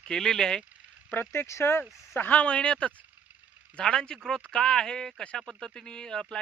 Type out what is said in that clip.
केलेली आहे. प्रत्यक्ष 6 महिन्यातच झाडांची ग्रोथ काय आहे, कशा पद्धतीने.